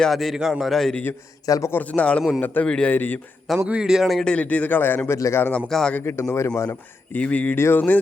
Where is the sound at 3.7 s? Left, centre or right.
Centre.